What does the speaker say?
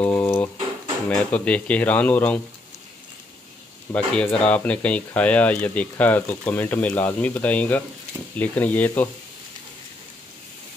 तो मैं तो देख के हैरान हो रहा हूँ। बाकी अगर आपने कहीं खाया या देखा है तो कमेंट में लाजमी बताइएगा। लेकिन ये तो।